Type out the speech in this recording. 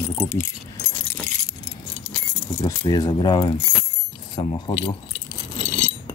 Wykupić. Po prostu je zabrałem z samochodu.